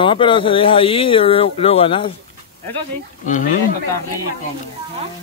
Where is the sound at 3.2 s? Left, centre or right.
Left.